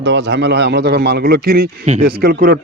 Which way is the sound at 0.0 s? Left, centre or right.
Right.